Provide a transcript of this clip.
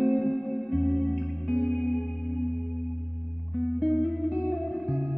(no speech)